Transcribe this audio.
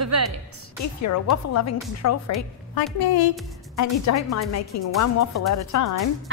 The verdict. If you're a waffle-loving control freak like me, and you don't mind making one waffle at a time,